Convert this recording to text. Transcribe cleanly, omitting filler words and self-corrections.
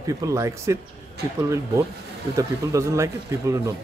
People likes it, people will vote. If the people doesn't like it, people will not.